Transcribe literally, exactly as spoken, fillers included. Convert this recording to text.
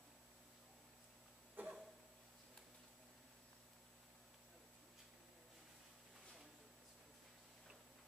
So you want to do it this way,